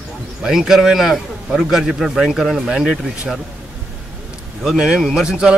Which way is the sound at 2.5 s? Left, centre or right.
Centre.